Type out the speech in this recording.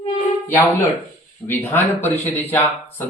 या उलट विधान परिषदेच्या.